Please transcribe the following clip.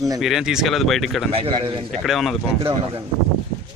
మీరేం తీసుకెళ్ళదు బయట, ఇక్కడ ఇక్కడే ఉన్నది పాము. ఇక్కడే ఉన్నదండి.